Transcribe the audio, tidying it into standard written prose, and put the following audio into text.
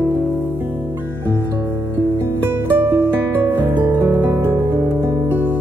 (no speech)